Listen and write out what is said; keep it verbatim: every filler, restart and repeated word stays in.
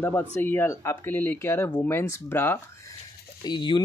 अहमदाबाद से ये आपके लिए लेके आ रहा है वुमेंस ब्रा।